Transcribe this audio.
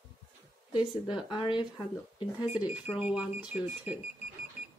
This is the RF handle, intensity from 1 to 10.